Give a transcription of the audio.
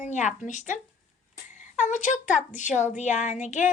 Yapmıştım. Ama çok tatlış oldu yani.